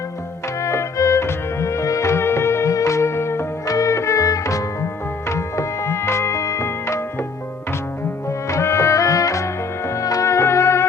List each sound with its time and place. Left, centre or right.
0.6 s music: left
3.7 s music: left
8.4 s music: left